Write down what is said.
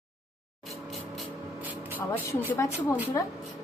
আওয়াজ শুনতে পাচ্ছ বন্ধুরা?